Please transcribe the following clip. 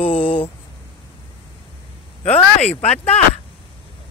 เฮ้ยปัตตา